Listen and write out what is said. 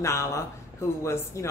Nala, who was,